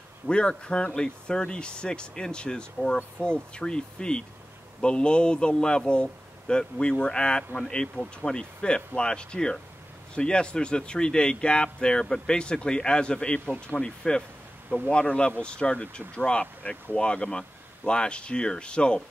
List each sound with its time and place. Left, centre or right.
0.3 s speech: centre
3.2 s speech: left
3.5 s speech: centre